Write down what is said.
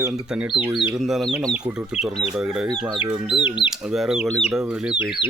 வந்து தண்ணி விட்டு இருந்தாலுமே நம்ம கூட்டு விட்டு திறந்து விடாது கிடையாது. இப்போ அது வந்து வேறு வழி கூட வெளியே போயிட்டு.